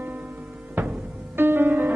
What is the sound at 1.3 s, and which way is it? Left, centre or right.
Music, right.